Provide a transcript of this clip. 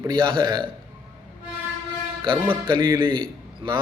இப்படியாக கர்மக்கலியிலே.